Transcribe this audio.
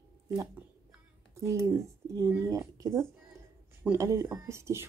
لا please، يعني هي كده. ونقلل ال opacity.